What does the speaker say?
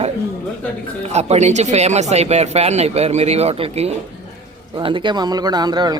అప్పటి నుంచి ఫేమస్ అయిపోయారు, ఫ్యాన్ అయిపోయారు మీరు ఈ హోటల్కి. అందుకే మమ్మల్ని కూడా ఆంధ్ర వాళ్ళని.